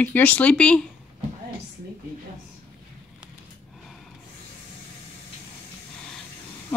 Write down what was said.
You're sleepy? I am sleepy, yes.